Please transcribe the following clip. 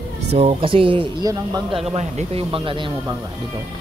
So kasi yun ang bangka, kabayan. Dito yung bangka, tingnan mo bangka dito.